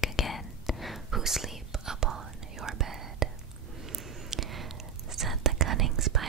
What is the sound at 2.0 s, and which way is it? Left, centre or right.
Whispering, right.